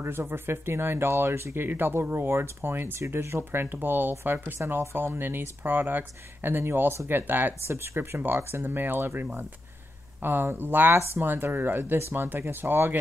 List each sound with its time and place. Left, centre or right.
0.0 s speech: right